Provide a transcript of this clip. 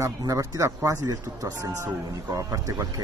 Una partita quasi del tutto a senso unico, a parte qualche